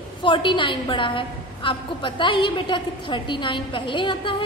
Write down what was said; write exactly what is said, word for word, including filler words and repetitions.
Forty nine बड़ा है। आपको पता ही है बेटा कि थर्टी नाइन पहले आता है।